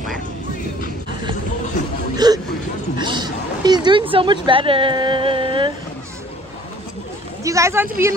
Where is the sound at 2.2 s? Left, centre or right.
Centre.